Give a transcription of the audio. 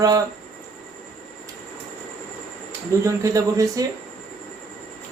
আমরা দুজন খেতে বসেছি।